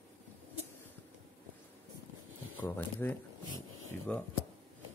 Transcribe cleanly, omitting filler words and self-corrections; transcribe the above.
Encore élevé, plus bas.